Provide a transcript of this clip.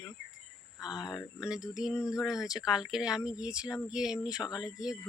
আর মানে দুদিন ধরে হয়েছে। কালকেরে আমি গিয়েছিলাম, গিয়ে এমনি সকালে গিয়ে।